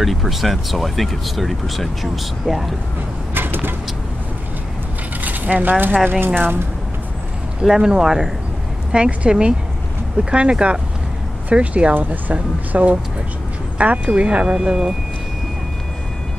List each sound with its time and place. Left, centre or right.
0.0 s speech: centre
3.3 s vehicle: right
5.2 s pulleys: right
6.2 s speech: right
7.6 s speech: centre
8.9 s speech: right
11.9 s speech: right